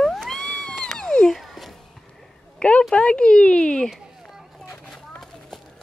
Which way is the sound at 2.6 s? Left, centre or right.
Left.